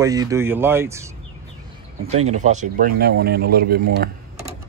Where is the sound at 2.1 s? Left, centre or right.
Right.